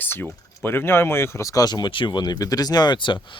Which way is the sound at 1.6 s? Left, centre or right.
Left.